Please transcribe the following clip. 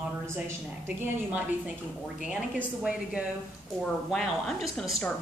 Modernization Act. Again, you might be thinking organic is the way to go, or wow, I'm just going to start